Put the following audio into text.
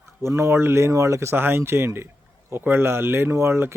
ఉన్నవాళ్ళు లేని వాళ్ళకి సహాయం చేయండి. ఒకవేళ లేని వాళ్ళకి.